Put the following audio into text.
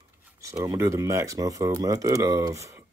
So I'm gonna do the MaxMoefoe method of